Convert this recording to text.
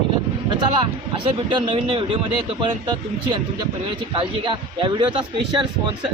तर चला, असं भेटूया नवीन नवीन व्हिडिओमध्ये. तोपर्यंत तुमची आणि तुमच्या परिवाराची काळजी घ्या. या व्हिडिओचा स्पेशल स्पॉन्सर.